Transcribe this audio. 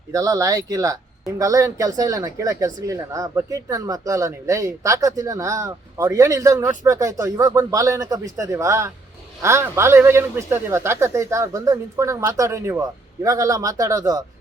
ಇದೆಲ್ಲ ಲಾಯಕ್ಕಿಲ್ಲ. ನಿಮ್ಗೆಲ್ಲ ಏನು ಕೆಲಸ ಇಲ್ಲನಾ? ಕೇಳೋ ಕೆಲ್ಸಗಳಿಲ್ಲನಾ? ಬಕೀಟ್ ನನ್ನ ಮಕ್ಕಳಲ್ಲ ನೀವು. ಲೇ, ತಾಕತ್ತಿಲ್ಲನಾ? ಅವ್ರು ಏನು ಇಲ್ದಂಗೆ ನೋಡ್ಸ್ಬೇಕಾಯ್ತು. ಇವಾಗ ಬಂದು ಬಾಲ ಏನಕ್ಕೆ ಬಿಸ್ತಾ ಇದೀವಾ? ಬಾಲ ಇವಾಗ ಏನಕ್ಕೆ ಬಿಸ್ತಾ ಇದೀವ? ತಾಕತ್ತೈತಾ? ಅವ್ರು ಬಂದಾಗ ನಿಂತ್ಕೊಂಡಂಗೆ ಮಾತಾಡ್ರಿ ನೀವು. ಇವಾಗೆಲ್ಲ ಮಾತಾಡೋದು.